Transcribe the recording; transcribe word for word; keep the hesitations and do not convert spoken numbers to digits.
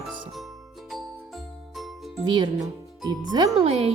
Вірно, під землею.